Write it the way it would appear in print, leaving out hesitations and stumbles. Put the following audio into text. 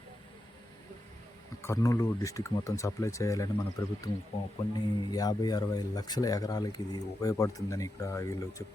Kurnool district మొత్తం supply చేయాలని మన ప్రభుత్వం కొన్ని 50-60 లక్షల ఎకరాలకి ఇది ఉపయోగపడుతుందని ఇక్కడ వీళ్ళు.